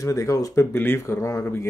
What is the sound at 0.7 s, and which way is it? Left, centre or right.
Speech, left.